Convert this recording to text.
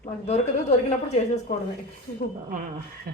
మాకు దొరకదు, దొరికినప్పుడు చేసేసుకోవడమే.